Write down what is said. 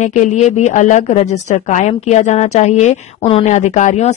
के लिए भी अलग रजिस्टर कायम किया जाना चाहिए। उन्होंने अधिकारियों।